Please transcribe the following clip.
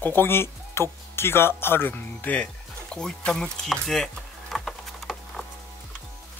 ここに突起があるんで、こういった向きで。